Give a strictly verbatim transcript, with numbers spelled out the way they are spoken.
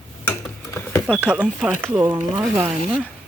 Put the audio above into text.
Bakalım farklı olanlar var mı?